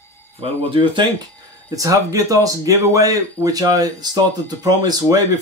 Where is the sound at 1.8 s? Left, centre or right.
Right.